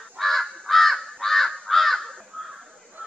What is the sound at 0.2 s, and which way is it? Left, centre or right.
Crow, centre.